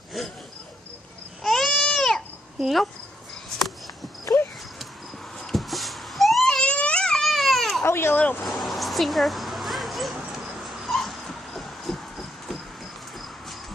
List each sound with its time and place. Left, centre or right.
1.4 s baby cry: centre
2.6 s speech: centre
4.2 s dog: left
5.4 s a sound: centre
6.6 s baby cry: centre
7.8 s a sound: left
8.5 s dog: centre